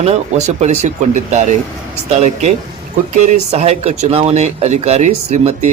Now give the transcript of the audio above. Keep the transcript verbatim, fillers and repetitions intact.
ವಶಪಡಿಸಿಕೊಂಡಿದ್ದಾರೆ. ಸ್ಥಳಕ್ಕೆ ಹುಕ್ಕೇರಿ ಸಹಾಯಕ ಚುನಾವಣೆ ಅಧಿಕಾರಿ ಶ್ರೀಮತಿ.